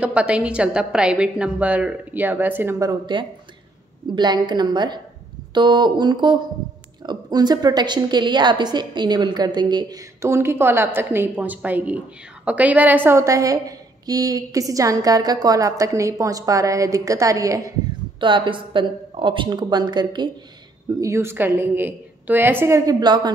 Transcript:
का पता ही नहीं चलता, प्राइवेट नंबर या वैसे नंबर होते हैं, ब्लैंक नंबर, तो उनसे प्रोटेक्शन के लिए आप इसे इनेबल कर देंगे तो उनकी कॉल आप तक नहीं पहुंच पाएगी। और कई बार ऐसा होता है कि किसी जानकार का कॉल आप तक नहीं पहुंच पा रहा है, दिक्कत आ रही है, तो आप इस ऑप्शन को बंद करके यूज़ कर लेंगे। तो ऐसे करके ब्लॉक।